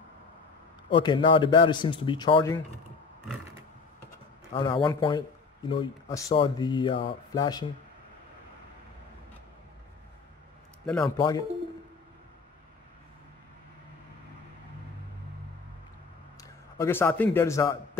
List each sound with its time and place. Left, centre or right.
0.8 s speech: centre
4.6 s speech: centre
11.1 s speech: centre
16.3 s a man's voice: centre